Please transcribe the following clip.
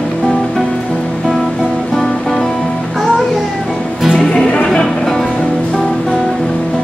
Oh yeah.